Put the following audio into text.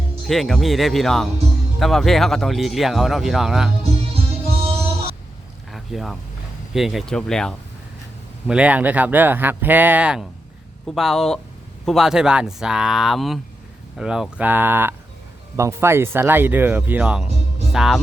เพลงก็มีเด้พี่น้อง แต่ว่าเพลงเขาก็ต้องหลีกเลี่ยงเอาเนาะพี่น้องเนาะ อ่ะพี่น้อง เพลงก็จบแล้ว มื้อแลงเด้อครับเด้อ ฮักแพง ผู้บ่าวไทบ้าน 3 แล้วก็บั้งไฟสไลเดอร์พี่น้อง สาม